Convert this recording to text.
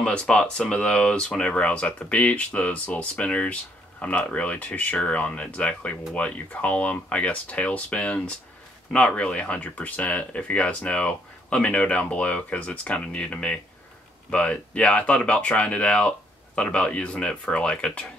Almost bought some of those whenever I was at the beach, those little spinners. I'm not really too sure on exactly what you call them. I guess tailspins. Not really 100%. If you guys know, let me know down below because it's kind of new to me. But yeah, I thought about trying it out. I thought about using it for like a